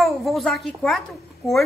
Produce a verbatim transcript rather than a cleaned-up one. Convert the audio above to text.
Eu vou usar aqui quatro cores.